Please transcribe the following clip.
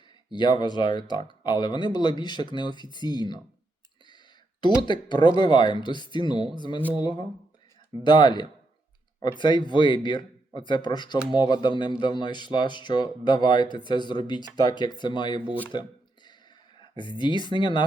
Я вважаю так. Але вони були більше як неофіційно. Тут як пробиваємо ту стіну з минулого. Далі, оцей вибір, оце про що мова давним-давно йшла, що давайте це зробіть так, як це має бути. Здійснення.